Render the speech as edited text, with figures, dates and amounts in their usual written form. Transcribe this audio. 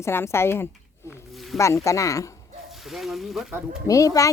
สนามไซหั่น บ้านกะนา แสดงว่ามีเบิดปลาดุก มีปลา